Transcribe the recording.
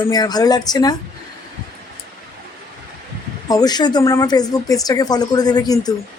আর ভালো লাগছে না। অবশ্যই তোমরা আমার ফেসবুক পেজটাকে ফলো করে দেবে কিন্তু।